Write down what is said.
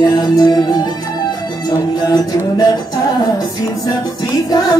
Nomla duna asin sa.